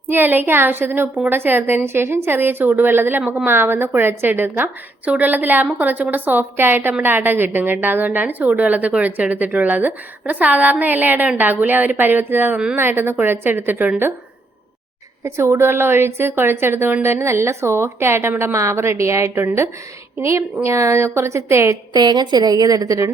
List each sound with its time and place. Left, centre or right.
0.1 s a woman's voice: right
15.2 s a woman's voice: right
21.9 s a woman's voice: right